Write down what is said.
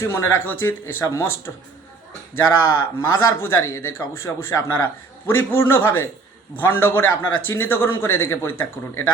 মনে রাখা উচিত, এসব মোস্ট যারা মাজার পূজারী এদেরকে অবশ্যই অবশ্যই আপনারা পরিপূর্ণভাবে ভণ্ড বলে আপনারা চিহ্নিত করুন, করে এদেরকে পরিত্যাগ করুন। এটা।